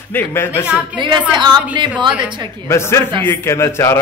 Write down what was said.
नहीं, मैं नहीं, वैसे आपने बहुत अच्छा किया। मैं सिर्फ ये कहना चाह रहा।